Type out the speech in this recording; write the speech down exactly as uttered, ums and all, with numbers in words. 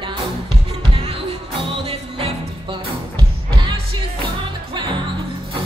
Down. And now all that's left of us is ashes on the ground.